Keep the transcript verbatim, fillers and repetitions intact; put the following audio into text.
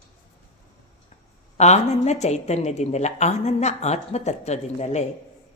ಆ ನನ್ನ ಚೈತನ್ಯದಿಂದಲೇ, ಆ ನನ್ನ ಆತ್ಮತತ್ವದಿಂದಲೇ.